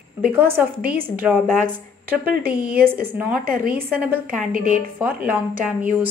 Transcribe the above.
Because of these drawbacks, triple DES is not a reasonable candidate for long-term use.